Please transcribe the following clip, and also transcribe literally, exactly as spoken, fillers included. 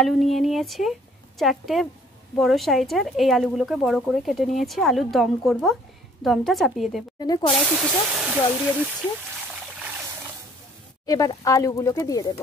আলু নিয়ে নিয়েছি চারটে বড় সাইজের, এই আলুগুলোকে বড় করে কেটে নিয়েছি। আলুর দম করব, দমটা চাপিয়ে দেবো। এখানে কড়াই কিছুটা জল দিয়ে দিচ্ছি। এবার আলুগুলোকে দিয়ে দেবো।